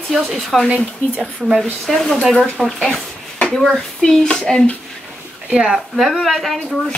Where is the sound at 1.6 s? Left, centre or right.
Centre.